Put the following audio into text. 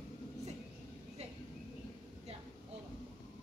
Sit. Sit. Down. Over.